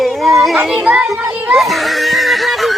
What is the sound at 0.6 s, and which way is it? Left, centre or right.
Music, right.